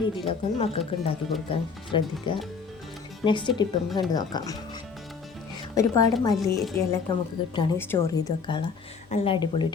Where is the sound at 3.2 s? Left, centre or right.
Centre.